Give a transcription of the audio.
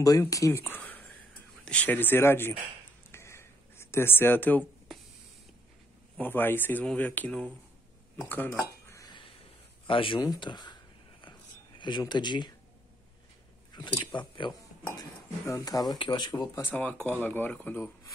Banho químico. Vou deixar ele zeradinho. Se der certo, eu... Vai, vocês vão ver aqui no canal. A junta é junta de papel. Ela não tava aqui, eu acho que eu vou passar uma cola agora quando eu